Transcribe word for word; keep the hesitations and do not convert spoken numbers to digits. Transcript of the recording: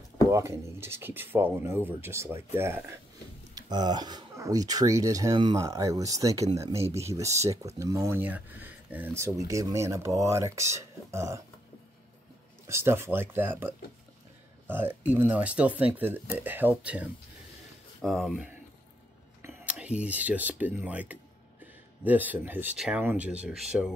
Walking, he just keeps falling over just like that. Uh, we treated him. Uh, I was thinking that maybe he was sick with pneumonia, and so we gave him antibiotics, uh, stuff like that. But uh, even though I still think that it helped him, um, he's just been like this, and his challenges are so